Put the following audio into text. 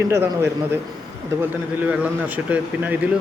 അതാണ് വരുന്നത്. അതുപോലെ തന്നെ ഇതിൽ വെള്ളം നിറച്ചിട്ട് പിന്നെ ഇതിൽ.